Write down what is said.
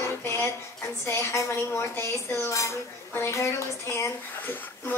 Go to bed and say how many more days to the wedding. When I heard it was 10 more.